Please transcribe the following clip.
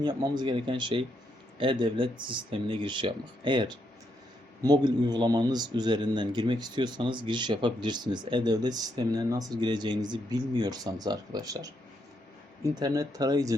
Yapmamız gereken şey E-Devlet sistemine giriş yapmak. Eğer mobil uygulamanız üzerinden girmek istiyorsanız giriş yapabilirsiniz. E-Devlet sistemine nasıl gireceğinizi bilmiyorsanız arkadaşlar, internet tarayıcı.